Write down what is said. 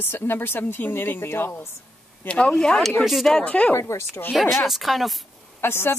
Number 17 knitting needle. You know? Oh, yeah, you could do that too. Hardware store. Yeah, just kind of a 7.